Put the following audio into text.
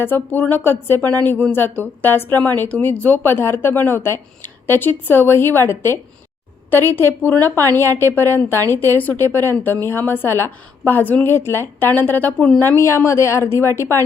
त्याचा पूर्ण कच्चेपणा निघून जातो. त्याचप्रमाणे तुम्ही जो पदार्थ बनवताय त्याची चवही वाढते. तर इथे पूर्ण पाणी आटेपर्यंत आणि तेल सुटेपर्यंत मी हा मसाला भाजून घेतलाय. त्यानंतर आता पुन्हा मी यामध्ये अर्धी वाटी पाणी.